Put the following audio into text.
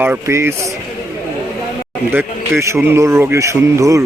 Piece. দেখতে সুন্দর, রঙে সুন্দর।